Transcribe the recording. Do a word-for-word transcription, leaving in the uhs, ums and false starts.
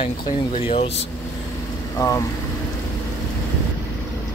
And cleaning videos. Um,